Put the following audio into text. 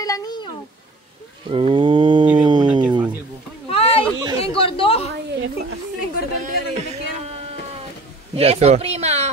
El anillo. Ay, engordó. Engordó el dedo, no me quiero. Ya estuvo. Prima.